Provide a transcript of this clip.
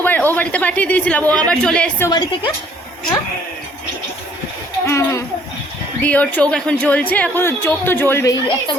ও বাড়িতে পাঠিয়ে দিয়েছিলাম, ও আবার চলে এসছে ও বাড়ি থেকে। হ্যাঁ, দিয়ে ওর চোখ এখন জ্বলছে, এখন চোখ তো জ্বলবেই একটা।